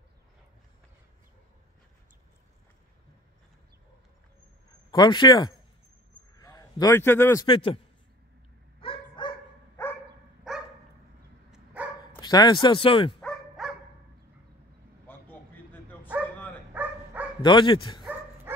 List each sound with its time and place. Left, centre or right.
4.9 s a man's voice: centre
8.8 s dog: left
11.5 s dog: centre
12.2 s speech: centre
13.2 s bow-wow: centre
15.0 s a sound: centre
16.7 s dog: centre
17.4 s speech: centre